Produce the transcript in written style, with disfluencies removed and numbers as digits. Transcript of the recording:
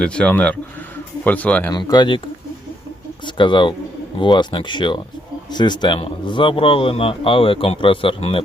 Кондиціонер Volkswagen Caddy. Сказав власник, що система заправлена, але компресор не